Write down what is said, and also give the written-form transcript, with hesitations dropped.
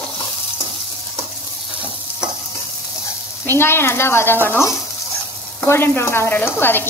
வெங்காயம் நல்லா வதங்கணும். கோல்டன் ப்ரௌன் ஆகிற அளவுக்கு வதக்கி.